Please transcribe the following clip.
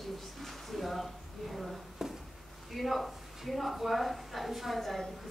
To Yahuwah. Do not work that entire day, because